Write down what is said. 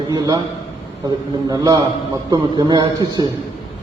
ಇರಲಿಲ್ಲ. ಅದಕ್ಕೆ ನಿಮ್ಮನ್ನೆಲ್ಲ ಮತ್ತೊಮ್ಮೆ ಕ್ಷಮೆ ಯಾಚಿಸಿ.